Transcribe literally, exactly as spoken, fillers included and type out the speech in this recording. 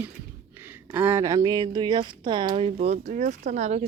আর আমি দুই হপ্তাহ হইব, দুই হপ্তাহ না আরও।